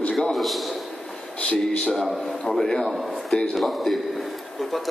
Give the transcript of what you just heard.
Kaasas, siis ole hea, tee see lahti.